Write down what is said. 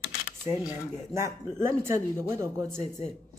Sɛ nua deɛ. Now let me tell you, the word of God said.